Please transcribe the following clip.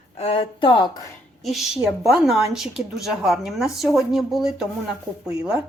Так, і ще бананчики дуже гарні в нас сьогодні були, тому накупила.